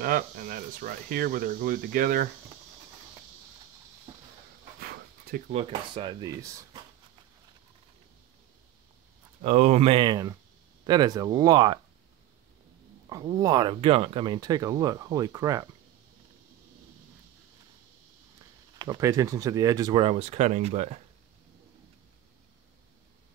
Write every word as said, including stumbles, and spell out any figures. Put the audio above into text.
Up, and that is right here where they're glued together. Take a look inside these. Oh man, that is a lot, a lot of gunk. I mean, take a look. Holy crap. Don't pay attention to the edges where I was cutting, but